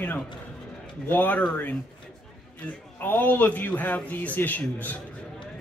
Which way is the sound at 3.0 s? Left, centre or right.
Left.